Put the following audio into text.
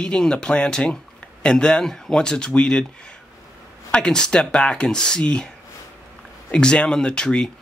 Weeding the planting, and then once it's weeded, I can step back and see, examine the tree.